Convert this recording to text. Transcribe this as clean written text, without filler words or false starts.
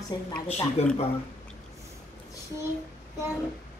谁哪个大？ 7跟8。 7跟。